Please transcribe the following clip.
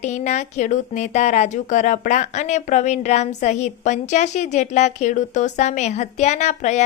પાર્ટીના ખેડૂત નેતા રાજુ કરપડા અને પ્રવીણ રામ સહિત 85 જેટલા ખેડૂતો સામે હત્યાના પ્રયાસ.